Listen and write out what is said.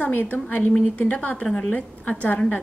സമയത്തും അലുമിനിയത്തിന്റെ പാത്രങ്ങളിൽ അച്ചാറുണ്ടാക്കുക.